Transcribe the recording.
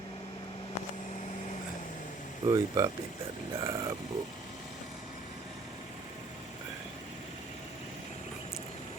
Uy, bakit ang labo?